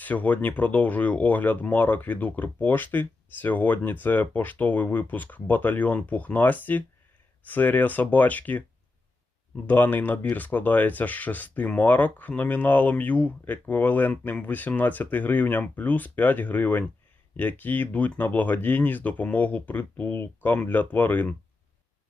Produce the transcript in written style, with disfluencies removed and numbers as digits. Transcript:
Сьогодні продовжую огляд марок від Укрпошти. Сьогодні це поштовий випуск "Батальйон Пухнасті", серія "Собачки". Даний набір складається з 6 марок номіналом Ю, еквівалентним 18 гривням, плюс 5 гривень, які йдуть на благодійність, допомогу притулкам для тварин.